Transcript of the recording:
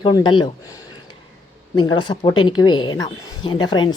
ഉണ്ടല്ലോ. നിങ്ങളുടെ സപ്പോർട്ട് എനിക്ക് വേണം. എന്റെ ഫ്രണ്ട്സ്.